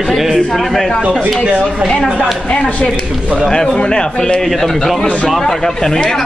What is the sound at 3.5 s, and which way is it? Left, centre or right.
Speech, centre.